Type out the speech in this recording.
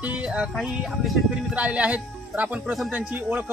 काही आपले शेतकरी मित्र आलेले आहेत, तर आपण प्रथम त्यांची ओळख.